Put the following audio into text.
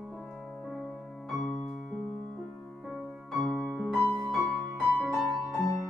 (no speech)